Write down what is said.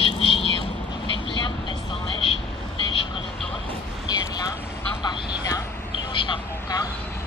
Și eu, Beclean pe Someș, Dej Călător, Gherla, Apahida, Cluj-Napoca.